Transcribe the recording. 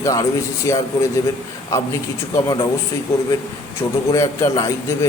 আরও বেশি শেয়ার করে দেবেন। আপনি কিছু কমেন্ট অবশ্যই করবেন, ছোট করে একটা লাইক দেবেন।